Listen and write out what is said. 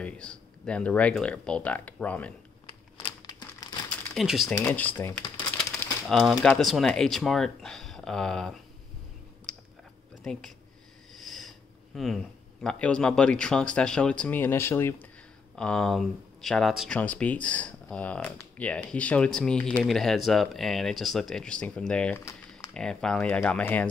Than the regular Buldak ramen. Interesting, interesting. Got this one at H Mart. I think it was my buddy Trunks that showed it to me initially. Shout out to Trunks Beats. Yeah, he showed it to me. He gave me the heads up, and it just looked interesting from there. And finally, I got my hands